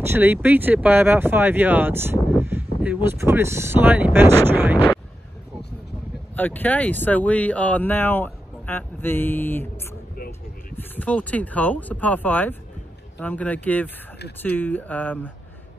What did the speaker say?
Actually beat it by about 5 yards. It was probably a slightly better strike. Okay, so we are now at the 14th hole, so par 5, and I'm going to give the two